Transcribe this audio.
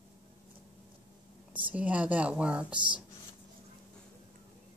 See how that works.